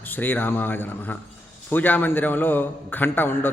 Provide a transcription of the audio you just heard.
శ్రీరామాయ నమః. పూజామందిరంలో ఘంట ఉండొచ్చు.